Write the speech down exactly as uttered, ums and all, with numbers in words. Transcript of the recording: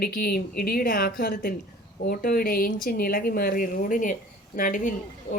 ഇടിക്കുകയും ഇടിയുടെ ആഘാതത്തിൽ ഓട്ടോയുടെ എഞ്ചിൻ ഇളകി മാറി റോഡിന് നടുവിൽ.